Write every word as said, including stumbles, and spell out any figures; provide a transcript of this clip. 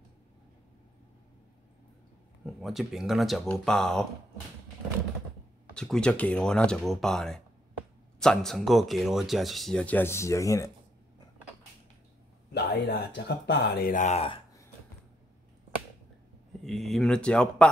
我这边敢若食无饱哦，这几只鸡卤敢若食无饱呢？赞成过鸡卤食一时啊，食一时啊，紧来。来啦，食较饱咧啦！鱼毋著食饱。